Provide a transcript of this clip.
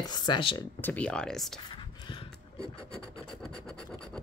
Session, to be honest.